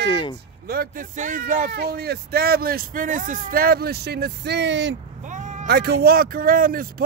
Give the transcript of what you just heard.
Look, the scene's not fully established. Finish establishing the scene. I could walk around this.